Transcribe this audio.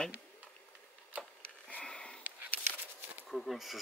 Gucken uns das.